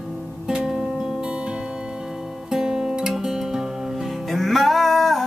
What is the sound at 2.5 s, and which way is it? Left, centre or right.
Music, centre.